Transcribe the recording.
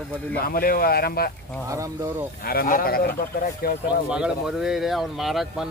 ಮಾಮೂಲಿ ಆರಂಭ. ಆರಾಮದವರು. ಆರಂಭ. ಬರ್ತಾರ, ಕೇಳ್ತಾರ. ಮಗಳ ಮದುವೆ ಇದೆ, ಅವ್ನು ಮಾರಕ್ ಬಂದ.